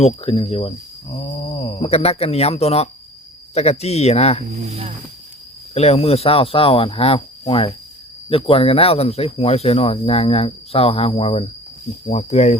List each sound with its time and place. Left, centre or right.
0.0 s speech: left
4.6 s chopping: right
5.7 s speech: left